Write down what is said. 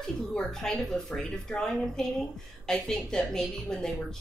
People who are kind of afraid of drawing and painting, I think that maybe when they were